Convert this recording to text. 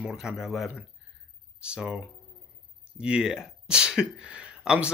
Mortal Kombat 11. So, yeah. I'm